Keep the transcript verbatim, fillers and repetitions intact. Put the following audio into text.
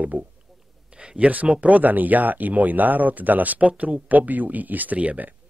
Jer smo prodani ja i moj narod da nas potru, pobiju i istrijebe.